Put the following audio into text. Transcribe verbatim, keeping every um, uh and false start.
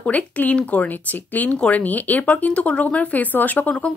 করে ক্লিন করে নিচ্ছি। ক্লিন করে নিয়ে এরপর কিন্তু কোনো রকমের ফেস ওয়াশ বা কোনো রকম।